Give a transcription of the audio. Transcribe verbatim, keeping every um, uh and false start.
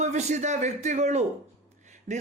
ಅನುಭವಿಸಿದ ವ್ಯಕ್ತಿಗಳು.